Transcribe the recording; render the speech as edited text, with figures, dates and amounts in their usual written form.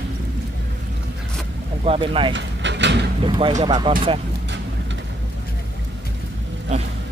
Em qua bên này để quay cho bà con xem.